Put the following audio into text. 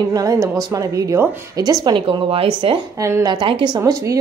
அப்படின்றனால இந்த மோசமான வீடியோ அட்ஜஸ்ட் பண்ணிக்கோங்க voice. And thank you so much. Video.